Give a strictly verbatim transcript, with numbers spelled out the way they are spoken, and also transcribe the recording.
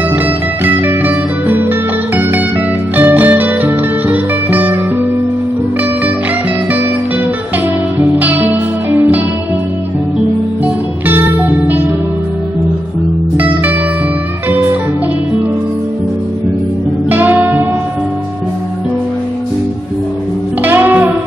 (no speech)